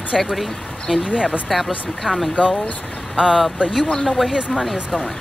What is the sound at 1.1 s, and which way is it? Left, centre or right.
Speech, right.